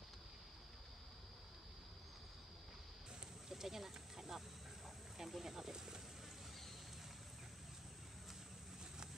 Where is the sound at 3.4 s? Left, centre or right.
Centre.